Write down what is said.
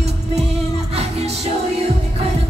You've been. I can show you incredible.